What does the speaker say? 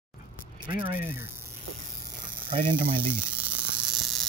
Bring it right in here. Right into my lead.